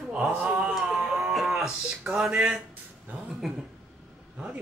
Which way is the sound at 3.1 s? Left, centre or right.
Right.